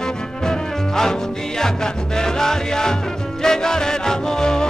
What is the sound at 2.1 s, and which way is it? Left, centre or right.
Music, centre.